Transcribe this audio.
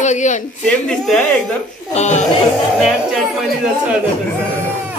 Same दिसतंय हा एकदम स्नॅपचॅट मध्ये जसं होतं तसं.